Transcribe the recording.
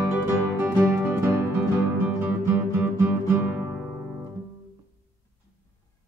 (no speech)